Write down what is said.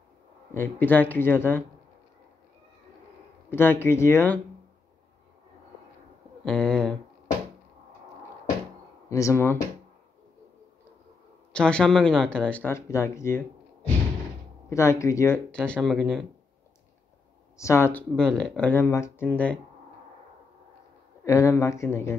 Bir dahaki videoda, bir dahaki video ne zaman? Çarşamba günü arkadaşlar. Bir dahaki video. Bir dahaki video çarşamba günü saat böyle öğlen vaktinde gel.